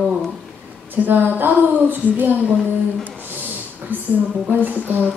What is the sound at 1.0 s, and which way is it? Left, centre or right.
Speech, right.